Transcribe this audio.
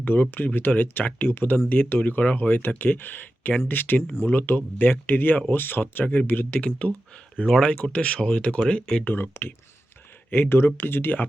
ডোরপটির ভিতরে চারটি উপাদান দিয়ে তৈরি করা হয়ে থাকে। ক্যান্ডিস্টিন মূলত ব্যাকটেরিয়া ও ছত্রাকের বিরুদ্ধে কিন্তু লড়াই করতে সহযোগিতা করে এই ডোরপটি। এই ডোরপটি যদি